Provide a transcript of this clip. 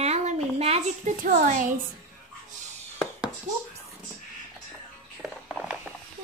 Now let me magic the toys. Whoops.